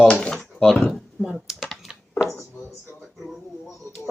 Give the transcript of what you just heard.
Палка, падла. Марк. Скажімо так, привернув увагу до того,